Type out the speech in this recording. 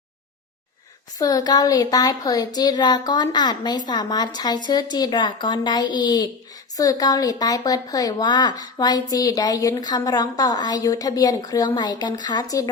สื่อเกาหลีใต้เผยจีดราก้อนอาจไม่สามารถใช้ชื่อจีดราก้อนได้อีก สื่อเกาหลีใต้เปิดเผยว่า YG ได้ยื่นคำร้องต่ออายุทะเบียนเครื่องหมายการค้าจี